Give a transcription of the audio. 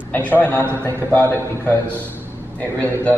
I try not to think about it because it really does.